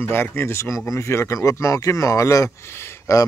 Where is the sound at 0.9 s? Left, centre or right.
Left.